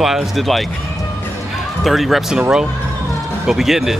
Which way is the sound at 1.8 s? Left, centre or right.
Centre.